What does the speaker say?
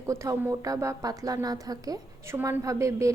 কোথাও মোটা বা পাতলা না থাকে, সমানভাবে।